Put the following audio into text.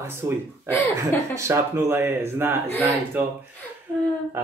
Pasulj. Šapnula je, zna i to.